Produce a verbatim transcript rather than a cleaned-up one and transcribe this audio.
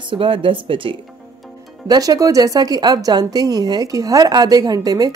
सुबह दस बजे। दर्शकों, जैसा कि आप जानते ही हैं कि हर आधे घंटे में।